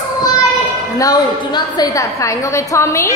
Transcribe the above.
No, do not say that, Khánh. Okay, Tommy.